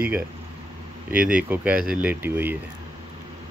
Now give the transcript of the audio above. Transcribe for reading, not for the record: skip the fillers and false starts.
ठीक है, ये देखो कैसे लेटी हुई है।